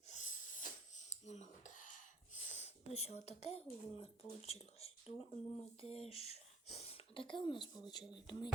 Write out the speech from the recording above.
Немалка. Ну все, таке у нас получилось. Думаєте, ж таке у нас получилось. Думаєте,